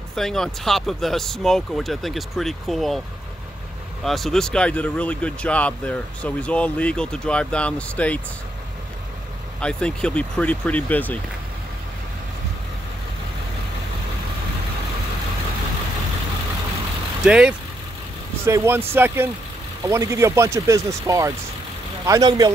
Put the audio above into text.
thing on top of the smoker, which I think is pretty cool. So this guy did a really good job there. So he's all legal to drive down the states. I think he'll be pretty, pretty busy. Dave, say 1 second. I want to give you a bunch of business cards. I know there's going to be a